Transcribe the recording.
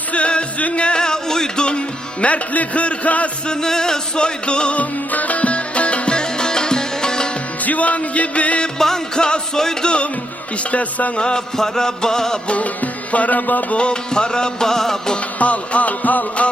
Sözüne uydum, mertlik hırkasını soydum. Civan gibi banka soydum. İşte sana para babu, para babu, para babu. Al al al al.